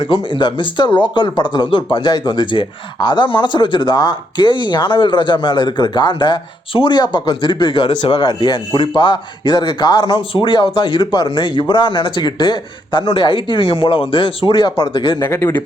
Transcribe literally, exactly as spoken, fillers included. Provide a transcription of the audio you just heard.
இந்த mister local படத்தில் வந்து ஒரு பஞ்சாயத்து வந்துச்சு. அதை மனசில் வச்சுட்டு தான் கே இ ஞானவேல் ராஜா மேலே இருக்கிற காண்டை சூர்யா பக்கம் திருப்பி இருக்காரு சிவகார்த்திகேயன். குறிப்பாக இதற்கு காரணம் சூர்யாவை தான் இருப்பாருன்னு இவராக நினச்சிக்கிட்டு தன்னுடைய ஐடி விங்க மூலம் வந்து சூர்யா படத்துக்கு நெகட்டிவிட்டி.